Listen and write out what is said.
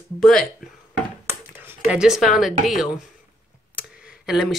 But I just found a deal, and let me